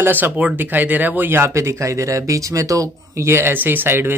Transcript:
वाला सपोर्ट दिखाई दे रहा है वो यहाँ पे दिखाई दे रहा है, बीच में तो ये ऐसे ही साइडवेज।